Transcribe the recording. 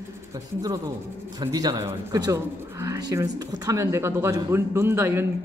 그러니까 힘들어도 견디잖아요. 그러니까. 그쵸. 아, 이러면서 곧 하면 내가 너 가지고 논다 이런.